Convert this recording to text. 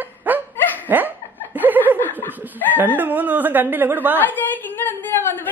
2-3 ദിവസം കണ്ടില്ല, ഇങ്ങോട്ട് വാ. നിങ്ങൾ എന്തിനാ വന്നത്?